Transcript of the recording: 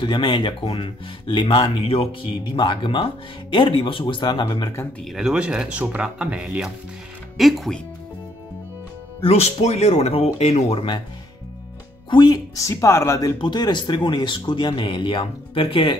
Di Amelia con le mani, gli occhi di magma, e arriva su questa nave mercantile dove c'è sopra Amelia. E qui lo spoilerone proprio enorme. Qui si parla del potere stregonesco di Amelia, perché